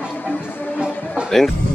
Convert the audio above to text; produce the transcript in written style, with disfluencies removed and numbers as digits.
Инде.